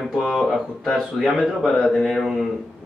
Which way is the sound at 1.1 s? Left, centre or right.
Centre.